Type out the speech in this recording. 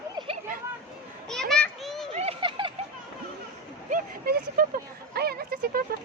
Kuya Maki! Ayan si Papa. Ayan, nasa si Papa.